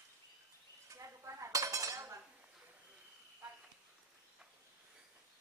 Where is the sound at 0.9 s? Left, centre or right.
Right.